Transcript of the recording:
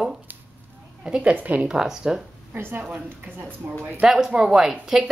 I think that's penne pasta. Where's that one? Because that's more white. That was more white. Take